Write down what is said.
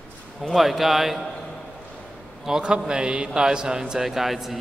孔維佳，我給你戴上這戒指。